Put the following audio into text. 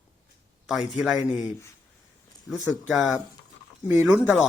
ต่อยทีไรนี่ รู้สึกจะ มีลุ้นตลอด